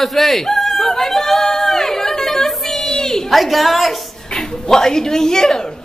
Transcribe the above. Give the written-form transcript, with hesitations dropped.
Three. Bye bye. Long time no see. Hi guys. What are you doing here?